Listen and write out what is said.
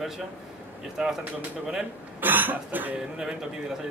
Version y estaba bastante contento con él hasta que en un evento aquí de la Salle.